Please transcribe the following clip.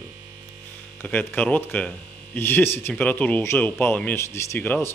какая-то короткая. И если температура уже упала меньше 10 градусов,